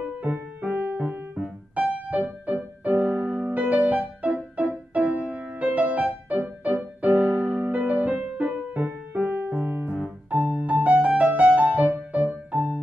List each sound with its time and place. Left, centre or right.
0.2 s music: right